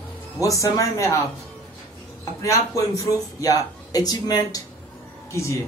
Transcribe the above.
वो समय में आप अपने आप को इम्प्रूव या अचीवमेंट कीजिए।